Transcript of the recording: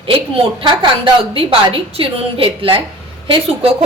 एक मोठा कांदा अगदी बारीक चिरून घेतलाय. हे सुकं.